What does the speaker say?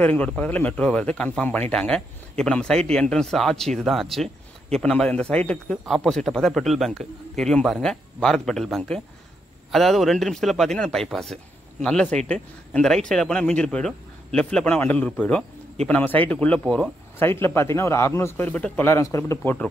Ring road பக்கத்தில் metro வருது, confirm பண்ணிட்டாங்க. இப்போ நம்ம சைட்டு என்ட்ரன்ஸ் ஆச்சு, இதுதான் ஆச்சு. இப்போ நம்ம இந்த சைட்டுக்கு ஆப்போசிட்டை பார்த்தா பெட்ரோல் பங்கு தெரியும் பாருங்கள், பாரத் பெட்ரோல் பங்கு. அதாவது ஒரு 2 நிமிஷத்தில் பார்த்தீங்கன்னா பைபாஸு. நல்ல சைட்டு. இந்த ரைட் சைடில் போனால் மீஞ்சூர் போயிடும், லெஃப்ட்டில் போனால் வண்டலூர் போயிடும். இப்போ நம்ம சைட்டுக்குள்ளே போகிறோம். சைட்டில் பார்த்தீங்கன்னா ஒரு 600 square feet, 900 square feet போட்டிருக்கோம்.